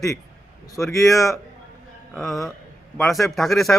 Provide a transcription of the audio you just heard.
स्वर्गीय बाळासाहेब ठाकरे साहेब.